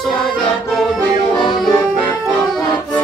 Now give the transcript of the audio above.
Αγαπώ, de olho.